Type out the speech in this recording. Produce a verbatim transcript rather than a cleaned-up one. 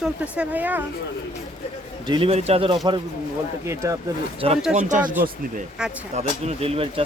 চলতেছে ভাইয়া? ডেলিভারি চার্জের অফার বলতে কি, এটা আপনার যারা পঞ্চাশ গজ নিবে আচ্ছা তাদের জন্য ডেলিভারি চার্জ।